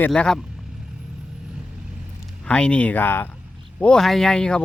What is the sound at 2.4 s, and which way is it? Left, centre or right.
Speech, left.